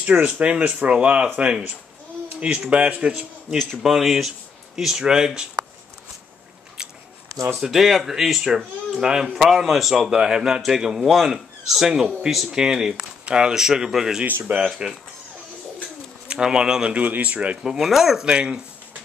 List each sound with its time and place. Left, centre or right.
0.0 s speech: right
3.5 s a man's voice: centre
7.5 s a man's voice: centre
10.0 s a man's voice: centre
14.2 s speech: right
14.8 s a man's voice: centre
16.3 s speech: centre
16.9 s speech: right
17.6 s speech: centre
18.2 s speech: centre